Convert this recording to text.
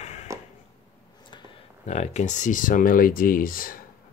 Now I can see some LEDs.